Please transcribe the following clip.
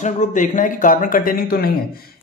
Group देखना है कि कार्बन कंटेनिंग तो नहीं है।